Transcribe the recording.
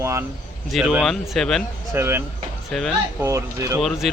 1 017 7 7 40 40।